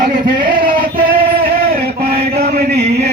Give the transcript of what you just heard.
ফেরাতে পয়গাম নিয়ে।